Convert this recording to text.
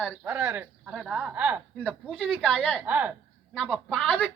வராரு. அடடா, இந்த பூசணிக்காய நம்ம பாது.